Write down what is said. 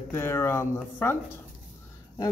There on the front. And